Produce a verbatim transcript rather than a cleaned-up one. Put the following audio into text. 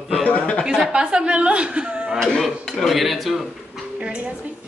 He's like, pásamelo. All right, move. Wanna get into it? You ready, Yasmin?